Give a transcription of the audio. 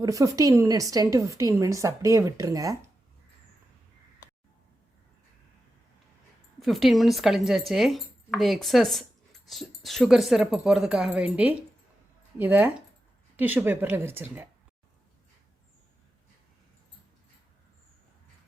ஒரு 15 minutes, 10 to 15 minutes அப்படியே விட்டுருங்க. 15 மினிட்ஸ் கழிஞ்சாச்சு. இந்த excess sugar syrup போகிறதுக்காக வேண்டி இதை டிஷ்யூ பேப்பரில் விரிச்சிருங்க.